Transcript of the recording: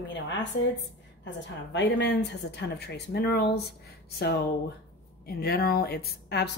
Amino acids, has a ton of vitamins, has a ton of trace minerals. So in general, it's absolutely